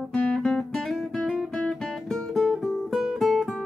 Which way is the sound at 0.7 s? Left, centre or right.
Centre.